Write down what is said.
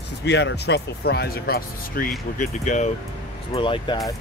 Since we had our truffle fries across the street, we're good to go, because we're like that.